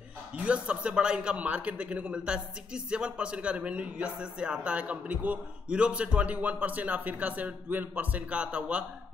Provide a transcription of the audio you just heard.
US सबसे बड़ा इनका मार्केट देखने को मिलता है, 67% का रेवेन्यू यूएसए से आता है कंपनी को, यूरोप से 21%, अफ्रीका से 12% का आता हुआ।